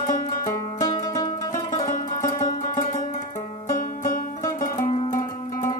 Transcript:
(no speech)